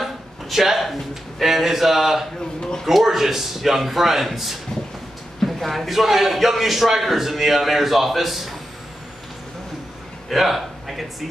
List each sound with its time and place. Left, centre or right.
0.0 s a sound: centre
2.8 s a man's voice: centre
10.3 s a man's voice: centre